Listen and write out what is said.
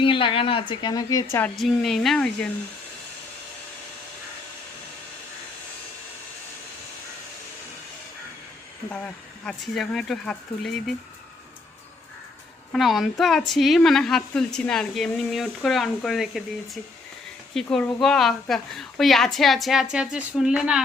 লাগানো আছে, কেন কি চার্জিং নেই না, ওই জন্য। দাঁড়া, আছি যখন একটু হাত তুলেই দিই, মানে অন তো আছি, মানে হাত তুলছি না আর কি, এমনি মিউট করে অন করে রেখে দিয়েছি। কি করবো গো, ওই আছে আছে আছে আছে শুনলে না।